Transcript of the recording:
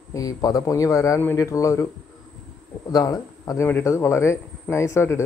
ഈ പത പൊങ്ങി വരാൻ വേണ്ടിയിട്ടുള്ള ഒരു ഇതാണ്. അതിന് വേണ്ടിയിട്ടത് വളരെ നൈസായിട്ടിടുക.